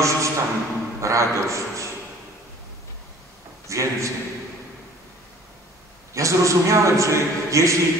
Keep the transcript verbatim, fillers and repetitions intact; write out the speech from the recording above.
Tam radość. Więcej. Ja zrozumiałem, że jeśli